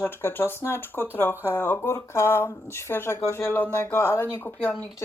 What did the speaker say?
Troszeczkę czosneczku, trochę ogórka świeżego, zielonego, ale nie kupiłam nigdzie.